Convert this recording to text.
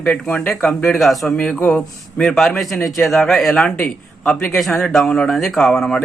పెట్టుకుంటే కంప్లీట్గా సో మీకు మీరు పర్మిషన్ ఇచ్చేదాకా ఎలాంటి అప్లికేషన్ అనేది డౌన్లోడ్ అనేది కావన్నమాట.